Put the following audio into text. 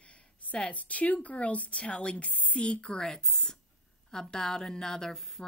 Says two girls telling secrets about another friend.